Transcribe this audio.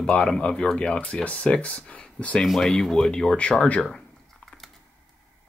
Bottom of your Galaxy S6 the same way you would your charger.